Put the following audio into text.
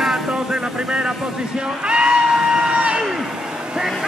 Entonces en la primera posición. ¡Ay!